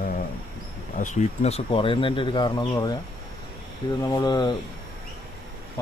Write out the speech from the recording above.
ആ സ്വീറ്റ്നെസ് കുറയുന്നതിന്റെ ഒരു കാരണമെന്ന് പറഞ്ഞാൽ ഇത് നമ്മൾ.